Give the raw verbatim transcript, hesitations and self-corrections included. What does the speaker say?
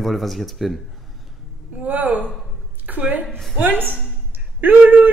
Wollte, was ich jetzt bin. Wow, cool. Und Lulu.